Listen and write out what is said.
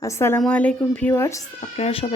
আসসালামু আলাইকুম ভিউয়ার্স, আপনারা সবাই।